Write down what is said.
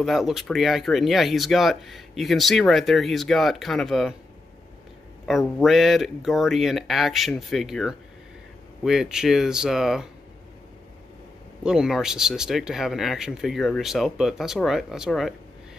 That looks pretty accurate. And yeah, he's got, you can see right there, he's got kind of a red Guardian action figure, which is a little narcissistic to have an action figure of yourself, but that's all right, that's all right.